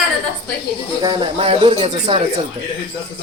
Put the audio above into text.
ते काय नाही, माझ्या दुर्ग्याचं सारं चालतं.